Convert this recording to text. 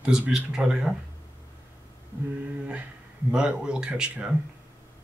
There's a boost controller here. No oil catch can.